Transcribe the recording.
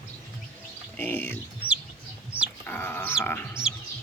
And aha.